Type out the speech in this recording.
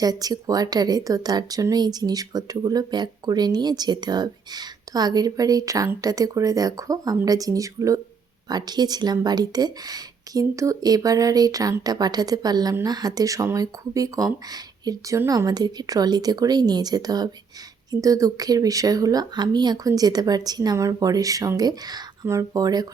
যাচ্ছি কোয়ার্টারে, তো তার জন্য এই জিনিসপত্রগুলো প্যাক করে নিয়ে যেতে হবে। তো আগের বার এই ট্রাঙ্কটাতে করে দেখো আমরা জিনিসগুলো পাঠিয়েছিলাম বাড়িতে, কিন্তু এবার আর এই ট্রাঙ্কটা পাঠাতে পারলাম না, হাতে সময় খুবই কম, এর জন্য আমাদেরকে ট্রলিতে করেই নিয়ে যেতে হবে। কিন্তু দুঃখের বিষয় হলো আমি এখন যেতে পারছি না আমার বরের সঙ্গে। আমার বর এখন।